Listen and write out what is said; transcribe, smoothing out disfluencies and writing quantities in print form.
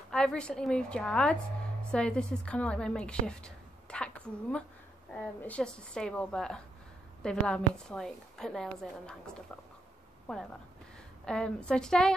I've recently moved yards, so this is kind of like my makeshift tack room. It's just a stable, but they've allowed me to like put nails in and hang stuff up, whatever. So today